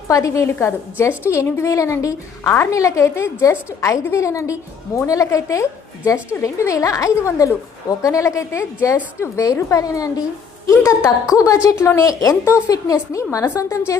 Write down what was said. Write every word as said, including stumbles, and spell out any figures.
పదివేలు కాదు, జస్ట్ ఎనిమిది వేలేనండి. ఆరు నెలలకైతే జస్ట్ ఐదు వేలేనండి. మూడు నెలలకైతే జస్ట్ రెండు వేల ఐదు వందలు. ఒక నెలకైతే జస్ట్ వెయ్యి రూపాయలేనండి. ఇంత తక్కువ బడ్జెట్లోనే ఎంతో ఫిట్నెస్ని మన సొంతం.